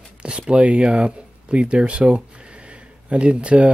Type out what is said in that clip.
Display lead there, so I didn't.